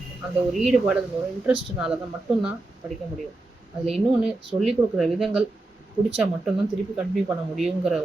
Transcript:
அந்த ஒரு ஈடுபாடு, அந்த ஒரு இன்ட்ரெஸ்ட்னால தான் மட்டும்தான் படிக்க முடியும். அதில் இன்னொன்று, சொல்லிக் கொடுக்குற விதங்கள் பிடிச்சா மட்டும்தான் திருப்பி கண்டினியூ பண்ண முடியுங்கிற.